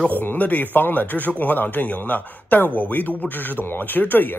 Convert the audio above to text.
红的这一方的，支持共和党阵营的，但是我唯独不支持懂王。其实这也。